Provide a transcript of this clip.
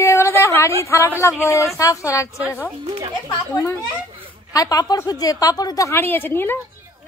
বলে হাঁড়ি থালা টালা সব সরাচ্ছে দেখো। হাই পাপড় খুঁজছে, পাপড় তো হাঁড়ি আছে নিয়ে না।